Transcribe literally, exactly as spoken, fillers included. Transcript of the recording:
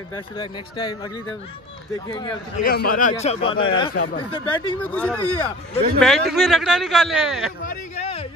Best luck next time, अगली दफा देखेंगे। ये हमारा अच्छा बॉलर है, इसने बैटिंग में कुछ नहीं किया, बैटिंग में रगड़ा निकाले। मारी गए।